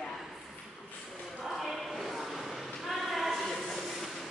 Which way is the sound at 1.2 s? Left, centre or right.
Centre.